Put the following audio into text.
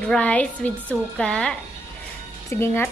Rice with suka. Sige nga.